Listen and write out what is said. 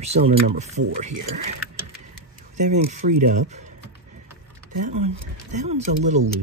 Cylinder number 4 here. With everything freed up, that one's a little loose.